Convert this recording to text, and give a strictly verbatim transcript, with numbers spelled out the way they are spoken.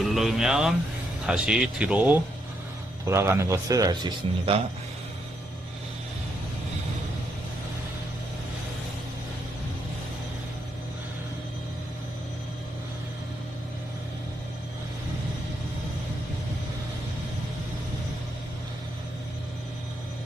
누르면 다시 뒤로 돌아가는 것을 알 수 있습니다.